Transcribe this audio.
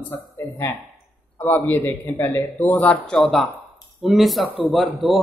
सकते हैं। अब आप ये देखें, पहले 2014 19 अक्टूबर।